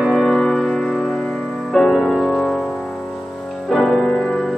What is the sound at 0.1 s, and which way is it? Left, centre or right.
Music, centre.